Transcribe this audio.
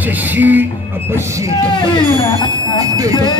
Shi a bashi.